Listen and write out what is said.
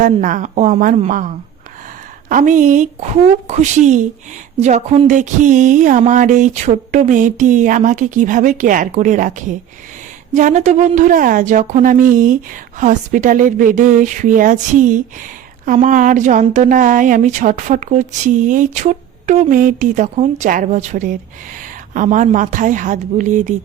না, ও আমার মা। আমি খুব খুশি যখন দেখি আমার এই ছোট্ট মেয়েটি আমাকে কিভাবে কেয়ার করে রাখে। জানো তো বন্ধুরা, যখন আমি হসপিটালের বেডে শুয়ে আছি, আমার যন্ত্রণায় আমি ছটফট করছি, এই ছোট্ট মেয়েটি তখন 4 বছরের, আমার মাথায় হাত বুলিয়ে দিচ্ছে।